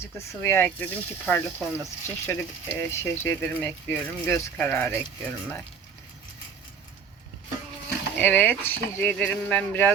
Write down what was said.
Azıcık da sıvı yağ ekledim ki parlak olması için. Şöyle şehriyelerimi ekliyorum. Göz kararı ekliyorum ben. Evet, şehriyelerimi ben biraz